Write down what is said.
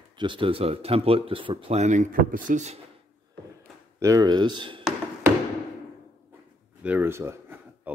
Just as a template, just for planning purposes. There is a